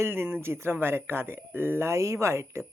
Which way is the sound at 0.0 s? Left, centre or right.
Right.